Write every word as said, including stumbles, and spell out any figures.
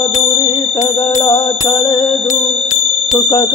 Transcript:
ದುರಿತಗಳ ಕಳೆದು ಸುಖ.